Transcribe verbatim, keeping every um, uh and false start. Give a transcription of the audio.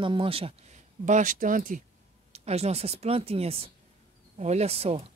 Mancha bastante as nossas plantinhas. Olha só.